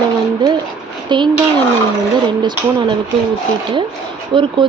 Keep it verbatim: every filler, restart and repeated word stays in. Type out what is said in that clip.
வந்து தேங்காய் எண்ணெயை வந்து ரெண்டு ஸ்பூன் அளவுக்கு ஊற்றிட்டு ஒரு கொதி.